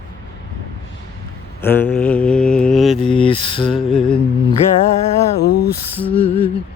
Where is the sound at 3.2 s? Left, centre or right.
Centre.